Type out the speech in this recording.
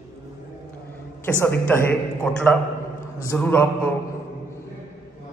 कैसा दिखता है कोटड़ा, ज़रूर आप।